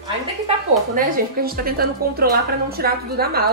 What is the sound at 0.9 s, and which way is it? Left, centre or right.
A woman's voice, right.